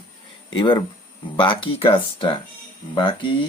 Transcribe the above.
এবার বাকি কাজটা, বাকি।